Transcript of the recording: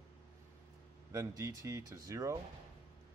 Then dt to 0.